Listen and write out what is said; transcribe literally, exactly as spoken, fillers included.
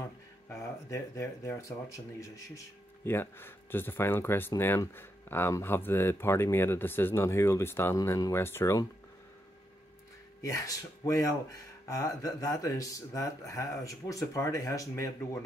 Uh, their, their, their thoughts on these issues. Yeah, just a final question then. Um, have the party made a decision on who will be standing in West Tyrone? Yes, well, uh, th- that is that. Ha- I suppose the party hasn't made no